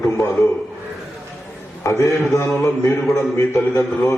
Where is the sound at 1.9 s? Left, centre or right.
Left.